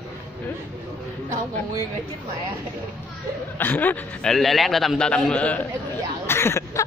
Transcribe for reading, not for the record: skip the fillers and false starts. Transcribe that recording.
Nó không còn nguyên là chết mẹ. Để lát nữa tầm. Để của vợ.